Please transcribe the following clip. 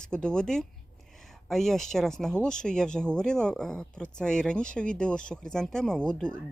До води. А я ще раз наголошую, я вже говорила про це і раніше відео, що хризантема воду.